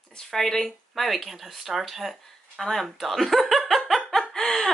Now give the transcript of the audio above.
It's Friday, my weekend has started, and I am done.